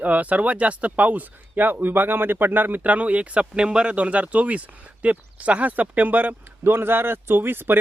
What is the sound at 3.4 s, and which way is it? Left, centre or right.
Speech, right.